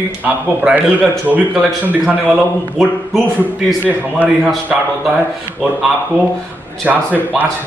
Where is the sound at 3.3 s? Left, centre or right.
Right.